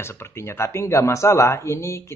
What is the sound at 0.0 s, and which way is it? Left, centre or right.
Speech, left.